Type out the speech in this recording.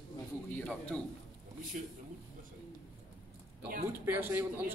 Dan voeg je dat toe. Dat moet per se, want anders.